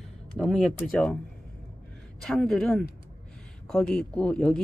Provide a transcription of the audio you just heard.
너무 예쁘죠? 창들은 거기 있고 여기.